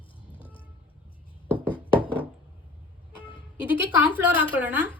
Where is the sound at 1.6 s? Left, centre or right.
Centre.